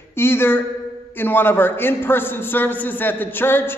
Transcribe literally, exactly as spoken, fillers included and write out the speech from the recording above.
Either in one of our in-person services at the church.